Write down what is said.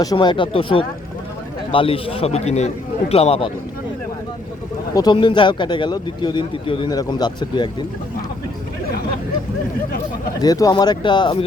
সময় একটা তোষক, বালিশ সবই কিনে উঠলাম আপাতত। প্রথম দিন যাই হোক কেটে গেল, দ্বিতীয় দিন তৃতীয় দিন এরকম যাচ্ছে দু একদিন। যেহেতু আমার একটা, আমি